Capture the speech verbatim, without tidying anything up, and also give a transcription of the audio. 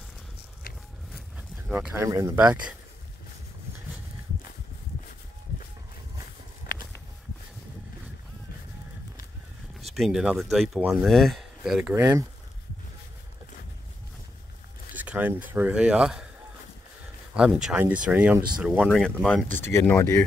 And I came around the back. Just pinged another deeper one there, about a gram. Just came through here. I haven't chained this or anything, I'm just sort of wandering at the moment just to get an idea.